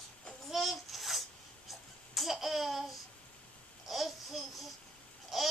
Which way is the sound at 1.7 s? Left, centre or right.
Centre.